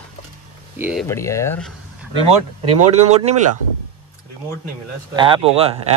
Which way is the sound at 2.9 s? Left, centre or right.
Right.